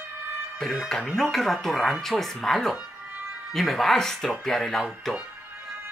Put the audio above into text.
Pero el camino que va a tu rancho es malo y me va a estropear el auto.